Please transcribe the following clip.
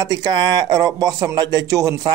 ធិការរបស់សម្ដេចតេជោហ៊ុនសែន។